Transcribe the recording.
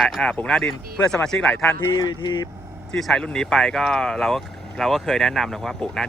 ปลูกหน้าดินเพื่อสมาชิกหลายท่านที่ใช้รุ่นนี้ไปก็เราก็เคยแนะนำนะว่าปลูกหน้า